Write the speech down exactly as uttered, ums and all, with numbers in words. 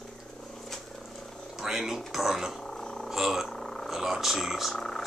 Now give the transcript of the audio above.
Brand new burner, H U D, L R Gs.